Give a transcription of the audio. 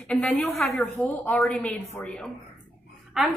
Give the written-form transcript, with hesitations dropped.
And then you'll have your hole already made for you. I'm